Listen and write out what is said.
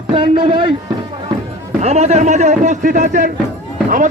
নান্নু ভাই আমাদের মাঝে উপস্থিত আছেন। আমাদের।